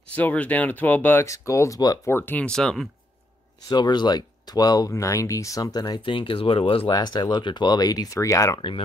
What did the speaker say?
Silver's down to 12 bucks. Gold's what, 14 something? Silver's like 12.90 something, I think, is what it was last I looked, or 12.83. I don't remember.